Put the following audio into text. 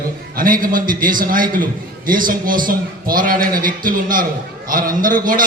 అనేక మంది దేశ నాయకులు, దేశం కోసం పోరాడిన వ్యక్తులు ఉన్నారు. వారందరూ కూడా.